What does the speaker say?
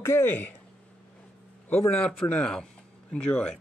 Okay, over and out for now. Enjoy.